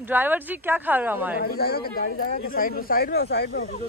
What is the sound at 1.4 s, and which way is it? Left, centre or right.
Speech, left.